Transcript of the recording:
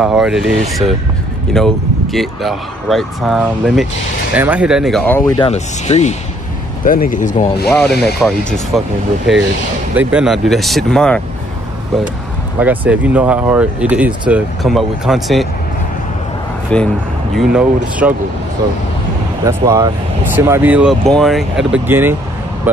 How hard it is to, you know, get the right time limit. Damn, I hear that nigga all the way down the street. That nigga is going wild in that car he just fucking repaired. They better not do that shit to mine. But like I said, if you know how hard it is to come up with content, then you know the struggle. So that's why shit might be a little boring at the beginning.